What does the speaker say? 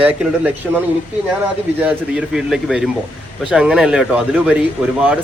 ബാക്കിലുള്ള ലക്ഷ്യം എന്നാണ് ഞാൻ ആദ്യം വിചാരിച്ചത് ഈ ഒരു ഫീൽഡിലേക്ക് വരുമ്പോൾ. പക്ഷെ അങ്ങനെയല്ല കേട്ടോ, അതിലുപരി ഒരുപാട്.